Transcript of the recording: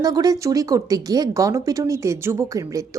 নগরে চুরি করতে গিয়ে গণপিটুনিতে যুবকের মৃত্যু।